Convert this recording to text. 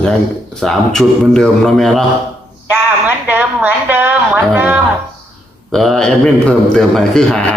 ยังสามชุดเหมือนเดิมเนาะแม่เนาะ จ้า เหมือนเดิม เหมือนเดิม เหมือนเดิม แต่ว่าแอดมินเพิ่มเติมให้คือ 55